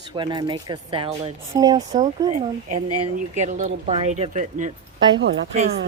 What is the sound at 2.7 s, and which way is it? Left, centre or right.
Speech, right.